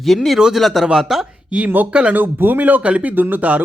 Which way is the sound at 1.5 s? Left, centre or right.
Right.